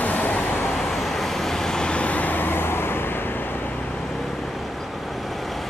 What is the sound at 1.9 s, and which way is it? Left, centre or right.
Vehicle, left.